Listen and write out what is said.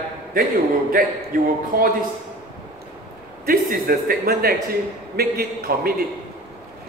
Then you will call this. This is the statement that actually make it commit it.